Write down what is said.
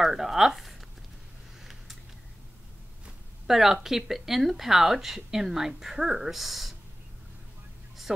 Off. But I'll keep it in the pouch in my purse so